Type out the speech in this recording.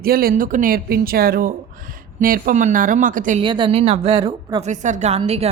విద్యలెందుకు నేర్పమన్నారో మాకు తెలియదని నవ్వారు ప్రొఫెసర్ గాంధీగారు.